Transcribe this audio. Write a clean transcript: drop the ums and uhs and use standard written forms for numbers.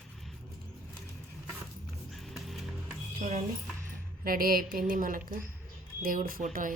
చూడండి, రెడీ అయిపోయింది మనకు దేవుడి ఫోటో.